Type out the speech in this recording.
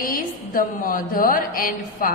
The mother and father.